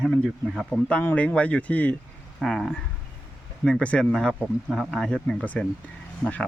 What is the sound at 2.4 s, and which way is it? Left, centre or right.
Speech, centre.